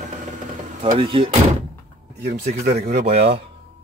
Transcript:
Tabii ki 28'lere göre bayağı.